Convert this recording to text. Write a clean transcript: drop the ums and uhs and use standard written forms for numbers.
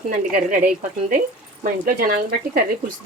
Curry ready అయిపోతుంది. మన ఇంట్లో జనాలను బట్టి కర్రీ పులుసు.